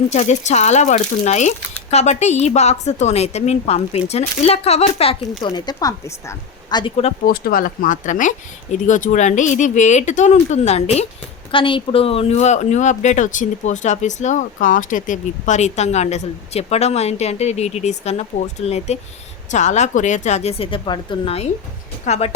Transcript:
Charges చాలా పడుతున్నాయి. కాబట్టి ఈ బాక్స్తోనైతే నేను పంపించను, ఇలా కవర్ ప్యాకింగ్తోనైతే పంపిస్తాను. అది కూడా పోస్ట్ వాళ్ళకి మాత్రమే. ఇదిగో చూడండి, ఇది వెయిట్తో ఉంటుందండి. కానీ ఇప్పుడు న్యూ అప్డేట్ వచ్చింది పోస్ట్ ఆఫీస్లో. కాస్ట్ అయితే విపరీతంగా అండి. అసలు చెప్పడం ఏంటి అంటే డిటీడీసీ కన్నా పోస్టులను అయితే చాలా కొరియర్ ఛార్జెస్ అయితే పడుతున్నాయి. కాబట్టి.